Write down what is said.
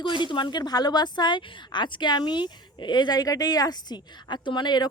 করি তোমাদের ভালোবাসায় আজকে আমি এই জায়গাটাই আসছি। আর তোমার এরকম।